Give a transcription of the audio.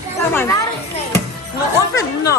Come on. No, open. No.